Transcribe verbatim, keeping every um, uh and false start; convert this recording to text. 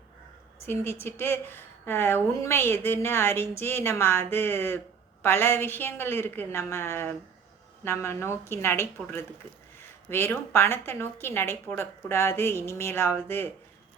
சிந்திச்சுட்டு உண்மை எதுன்னு அறிஞ்சு நம்ம அது பல விஷயங்கள் இருக்குது நம்ம நம்ம நோக்கி நடை போடுறதுக்கு. வெறும் பணத்தை நோக்கி நடை போடக்கூடாது இனிமேலாவது.